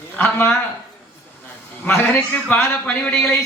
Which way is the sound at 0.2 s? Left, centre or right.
Left.